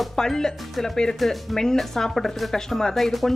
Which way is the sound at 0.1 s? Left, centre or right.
Centre.